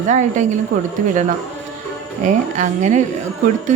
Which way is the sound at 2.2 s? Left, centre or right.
Right.